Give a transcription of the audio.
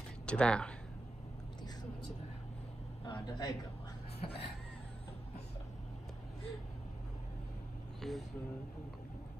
鸡蛋啊！第四个。啊，这爱哥嘛。